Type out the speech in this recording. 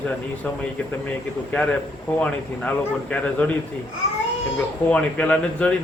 અને એ સમયે કે તમે કીધું ક્યારે ખોવાણીથી ને આ લોકોને ક્યારે જડીથી, કેમ કે ખોવાણી પહેલાં નથી જડી.